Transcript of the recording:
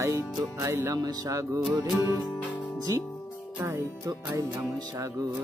তাই তো আইলাম সাগরে জি, তাই তো আইলাম সাগরে।